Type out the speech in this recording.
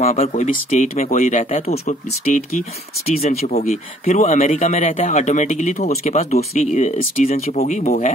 वहां पर कोई भी स्टेट में कोई रहता है तो उसको स्टेट की सिटीजनशिप होगी। फिर वो अमेरिका में रहता है ऑटोमेटिकली तो उसके पास दूसरी सिटीजनशिप होगी, वो है।